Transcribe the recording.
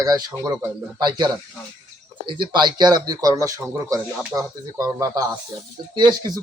জায়গায় সংগ্রহ করেন, মানে পাইকার আপনি। এই যে পাইকার আপনি করলা সংগ্রহ করেন, আপনার হাতে যে করলাটা আছে, আপনি তো বেশ কিছু।